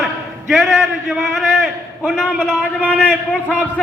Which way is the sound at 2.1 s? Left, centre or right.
Centre.